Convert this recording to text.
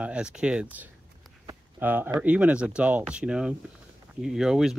As kids, or even as adults, you know, you're always